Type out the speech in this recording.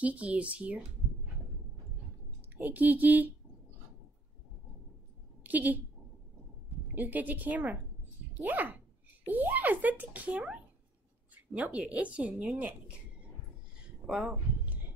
Kiki is here. Hey, Kiki. Kiki. Look at the camera. Yeah. Yeah, is that the camera? Nope, you're itching your neck. Well,